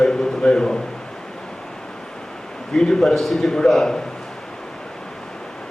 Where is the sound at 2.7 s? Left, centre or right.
Centre.